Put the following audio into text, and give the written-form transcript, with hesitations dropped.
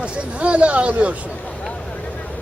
Sen hala ağlıyorsun.